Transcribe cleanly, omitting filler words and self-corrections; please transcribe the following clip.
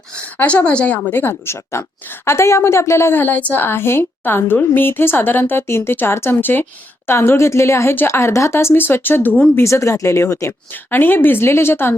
अशा भाज्या यामध्ये घालू शकता. आता यामध्ये आपल्याला घालायचं आहे तांदूळ. मी इथे साधारणतः 3 ते 4 चमचे तांदूळ घेतलेले आहेत, जे अर्धा तास मी स्वच्छ धुवून भिजत घातलेले होते आणि हे भिजलेले जे तांदूळ